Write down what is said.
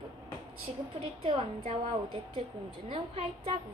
지그프리트 왕자와 오데트 공주는 활짝.